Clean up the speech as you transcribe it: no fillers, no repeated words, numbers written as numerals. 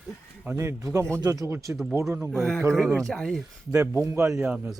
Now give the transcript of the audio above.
아니 누가 먼저 죽을지도 모르는 거예요. 결론은 그렇지 아니. 내 몸 관리하면서.